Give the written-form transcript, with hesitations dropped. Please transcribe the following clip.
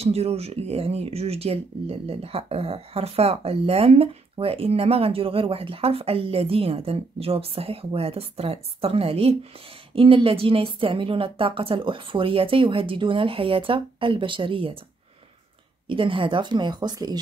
نديرو يعني جوج ديال حرف اللام، وإنما غنديرو غير واحد الحرف الذين. إذا الجواب الصحيح هو هذا، سطرنا عليه. إن الذين يستعملون الطاقة الأحفورية يهددون الحياة البشرية. إذا هذا فيما يخص.